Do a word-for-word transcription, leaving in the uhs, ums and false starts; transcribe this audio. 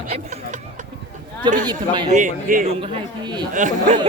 จะไปหยิบทำไม พี่พี่ ลุงก็ให้พี่